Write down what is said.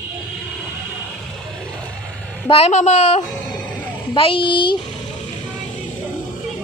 Bye Mama, bye.